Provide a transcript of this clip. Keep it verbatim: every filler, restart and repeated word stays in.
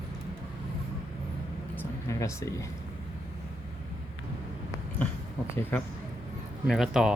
สามห้ากับสี่ อ่ะโอเคครับ แม่ก็ต่อ